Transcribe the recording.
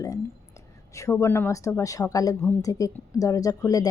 সুবর্ণা মোস্তফা সকালে ঘুম থেকে দরজা খুলে।